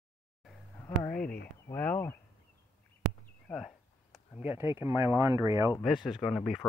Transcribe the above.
Alrighty, well, I'm taking my laundry out. This is going to be for